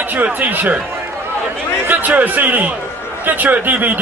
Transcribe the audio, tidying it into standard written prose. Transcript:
Get you a t-shirt. Get you a CD. Get you a DVD.